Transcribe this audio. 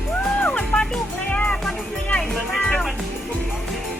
เหมือนปลาดุกเลยอะปลาดุกตัวใหญ่มาก